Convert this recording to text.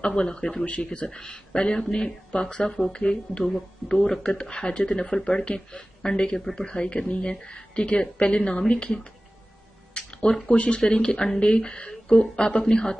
अव्वल आखिर दुरूद शरीफ के साथ। पहले आपने पाक साफ होके दो रकत हाजत नफल पढ़ के अंडे के ऊपर पढ़ाई करनी है, ठीक है। पहले नाम लिखें और कोशिश करें कि अंडे को आप अपने हाथ।